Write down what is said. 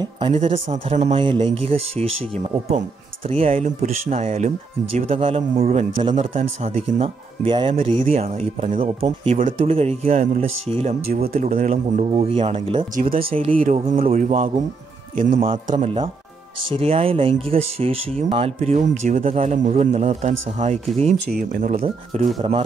അനിതര സാധാരണമായ ലൈംഗിക ശേഷിക്കും ഒപ്പം സ്ത്രീയായാലും പുരുഷനായാലും ജീവിതകാലം മുഴുവൻ നിലനിർത്താൻ സാധിക്കുന്ന വ്യായാമ രീതിയാണ് ഈ പറഞ്ഞത്. ഒപ്പം ഈ വെളുത്തുള്ളി കഴിക്കുക എന്നുള്ള ശീലം ജീവിതത്തിലുടനീളം കൊണ്ടുപോവുകയാണെങ്കിൽ ജീവിതശൈലി രോഗങ്ങൾ ഒഴിവാകും എന്ന് മാത്രമല്ല, ശരിയായ ലൈംഗിക ശേഷിയും താല്പര്യവും ജീവിതകാലം മുഴുവൻ നിലനിർത്താൻ സഹായിക്കുകയും ചെയ്യും എന്നുള്ളത് ഒരു.